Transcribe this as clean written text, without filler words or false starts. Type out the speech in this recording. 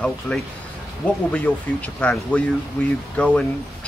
Hopefully. What will be your future plans? Will you go and